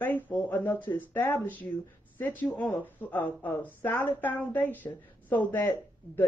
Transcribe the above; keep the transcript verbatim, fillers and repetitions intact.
Faithful enough to establish you, set you on a, a, a solid foundation so that the